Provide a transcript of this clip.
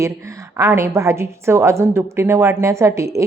आणि भाजीची चव अजून दुपटीनं वाढण्यासाठी.